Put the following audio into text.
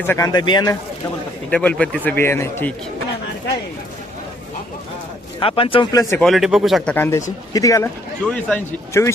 कांदा बियाणं डबल पत्तीचं बियाणं आहे. ठीक आहे. हा 55 प्लस आहे. क्वालिटी बघू शकता कांद्याची. किती गेला? 2480. 24.